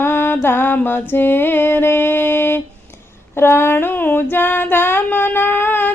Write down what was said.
ધામ છે રે. રણુજા ધામના.